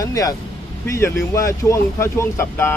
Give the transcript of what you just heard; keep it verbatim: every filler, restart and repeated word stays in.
นั้นเนี่ยพี่อย่าลืมว่าช่วงถ้าช่วงสัปดาห์